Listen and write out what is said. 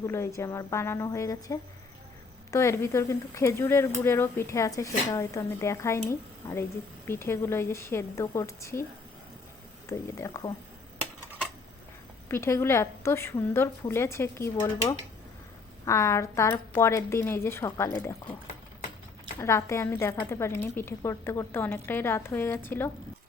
এই যে আমার বানানো হয়ে গেছে। তো এর ভিতর কিন্তু খেজুরের গুড়েরও পিঠে আছে, সেটা হয়তো আমি দেখাইনি। আর এই যে পিঠেগুলো এই যে সেদ্ধ করছি, তো এই যে দেখো পিঠেগুলো এত সুন্দর ফুলেছে কি বলবো। আর তার পরের দিন এই যে সকালে দেখো, রাতে আমি দেখাতে পারিনি, পিঠে করতে করতে অনেকটাই রাত হয়ে গেছিলো।